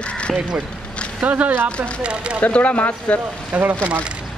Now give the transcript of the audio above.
एक minute sir, sir यहाँ पे सर थोड़ा मास्क सर, थोड़ा सा मास्क।